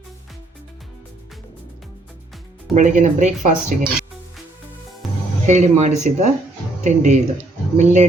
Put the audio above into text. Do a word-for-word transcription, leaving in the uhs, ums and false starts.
ಬೆಳಗಿನ ಬ್ರೇಕ್ಫಾಸ್ಟಿಗೆ ಹೇಳಿ ಮಾಡಿಸಿದ ತಿಂಡಿ ಇದು. ಮಿಲ್ಲೆಟ್.